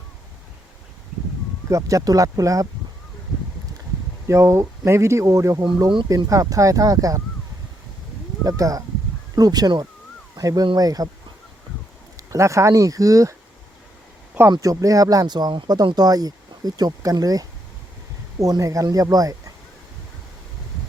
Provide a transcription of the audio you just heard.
เกือบจัตุรัสพู้นแล้วครับ เดี๋ยวในวิดีโอเดี๋ยวผมลงเป็นภาพถ่ายทางอากาศ แล้วก็รูปโฉนดให้เบิ่งไว้ครับ ราคานี่คือพร้อมจบเลยครับ1.2 ล้านก็ต้องต่ออีกคือจบกันเลย โอนให้กันเรียบร้อย